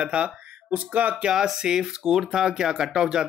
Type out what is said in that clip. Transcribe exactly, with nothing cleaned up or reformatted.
था, उसका क्या सेफ स्कोर था, क्या कट ऑफ जाता।